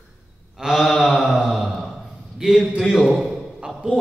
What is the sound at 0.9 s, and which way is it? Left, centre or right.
Mantra, left.